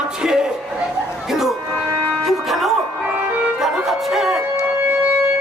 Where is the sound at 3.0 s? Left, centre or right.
Centre.